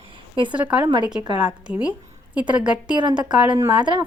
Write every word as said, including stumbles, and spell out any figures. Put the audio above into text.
ಹೆಸರು ಕಾಳು, ಮಡಿಕೆ ಕಾಳು ಹಾಕ್ತೀವಿ. ಈ ಥರ ಗಟ್ಟಿ ಇರೋಂಥ ಕಾಳನ್ನು ಮಾತ್ರ ನಾವು.